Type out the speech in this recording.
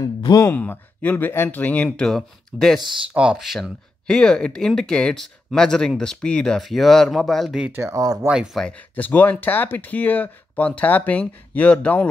Boom, you'll be entering into this option. Here it indicates measuring the speed of your mobile data or Wi-Fi. Just go and tap it here. Upon tapping, your download.